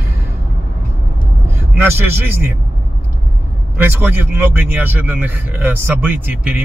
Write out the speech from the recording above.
В нашей жизни происходит много неожиданных событий, перемен.